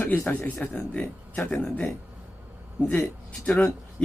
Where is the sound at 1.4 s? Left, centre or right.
Centre.